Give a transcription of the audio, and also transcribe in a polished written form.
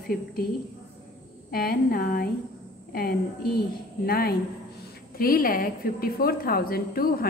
50 NINE 9 3,54,200।